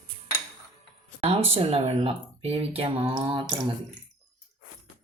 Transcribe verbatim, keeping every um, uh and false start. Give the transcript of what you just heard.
ആവശ്യമുള്ള വെള്ളം വേവിക്കാൻ മാത്രം മതി.